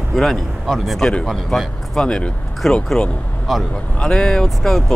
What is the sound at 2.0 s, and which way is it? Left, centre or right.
Speech, centre.